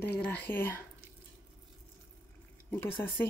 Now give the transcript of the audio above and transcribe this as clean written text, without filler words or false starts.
De grajea. Y pues así.